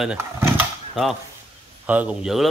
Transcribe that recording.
Nè, thấy không? Hơi còn dữ lắm.